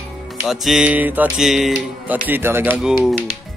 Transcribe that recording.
Toci, Toci, Toci, tidak ganggu.